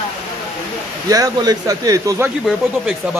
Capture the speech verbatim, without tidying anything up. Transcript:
Yaya, kolekisa te, tozwaki boye mpo topekisa.